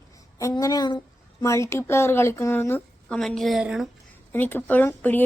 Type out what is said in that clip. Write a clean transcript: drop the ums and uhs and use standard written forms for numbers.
എങ്ങനെയാണ് multiplayer കളിക്കുന്നതെന്ന് comment ചെയ്ത് തരണം. എനിക്കിപ്പോഴും പിടി.